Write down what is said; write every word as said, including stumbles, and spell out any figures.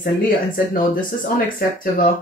Leo and said, "No, this is unacceptable."